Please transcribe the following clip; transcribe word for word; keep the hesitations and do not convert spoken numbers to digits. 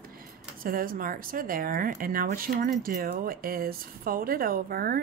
So those marks are there, and now what you want to do is fold it over.